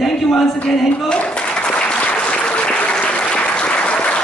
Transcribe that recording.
Thank you once again, Henco.